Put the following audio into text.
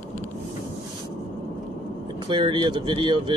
The clarity of the video